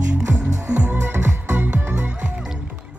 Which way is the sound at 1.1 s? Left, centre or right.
Right.